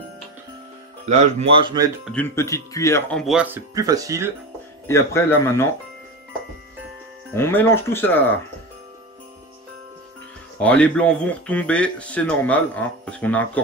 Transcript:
Là, moi, je mets d'une petite cuillère en bois, c'est plus facile. Et après, là, maintenant, on mélange tout ça. Alors, les blancs vont retomber, c'est normal, hein, parce qu'on a encore